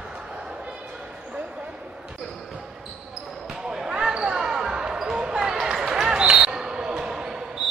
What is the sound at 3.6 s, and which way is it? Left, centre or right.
Basketball bounce, centre.